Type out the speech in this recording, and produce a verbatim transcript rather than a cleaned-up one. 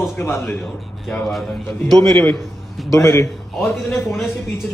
उसके बाद ले जाओ। क्या बात है अंकल। दो मेरे भाई, दो मेरे। और कितने फोन है इसके पीछे?